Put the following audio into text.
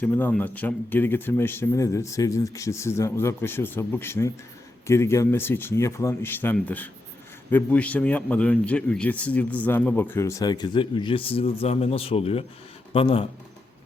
İşlemini anlatacağım. Geri getirme işlemi nedir? Sevdiğiniz kişi sizden uzaklaşırsa bu kişinin geri gelmesi için yapılan işlemdir. Ve bu işlemi yapmadan önce ücretsiz yıldızname bakıyoruz herkese. Ücretsiz yıldızname nasıl oluyor? Bana